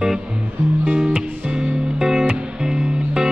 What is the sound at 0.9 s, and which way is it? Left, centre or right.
Music, right.